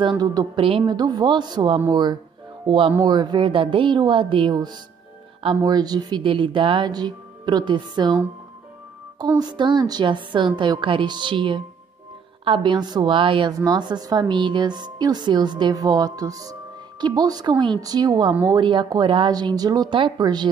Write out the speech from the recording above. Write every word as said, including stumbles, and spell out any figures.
Do prêmio do vosso amor, o amor verdadeiro a Deus, amor de fidelidade, proteção constante à Santa Eucaristia. Abençoai as nossas famílias e os seus devotos, que buscam em Ti o amor e a coragem de lutar por Jesus.